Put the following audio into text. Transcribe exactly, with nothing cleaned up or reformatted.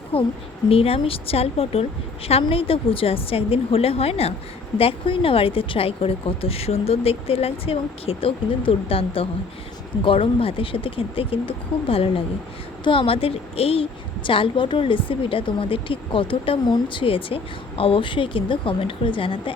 এরকম নিরামিষ চাল পটল, সামনেই তো পুজো আসছে, একদিন হলে হয় না? দেখোই না বাড়িতে ট্রাই করে কত সুন্দর দেখতে লাগছে এবং খেতেও কিন্তু দুর্দান্ত হয়। গরম ভাতের সাথে খেতে কিন্তু খুব ভালো লাগে। তো আমাদের এই চাল পটল রেসিপিটা তোমাদের ঠিক কতটা মন ছুঁয়েছে অবশ্যই কিন্তু কমেন্ট করে জানাতে।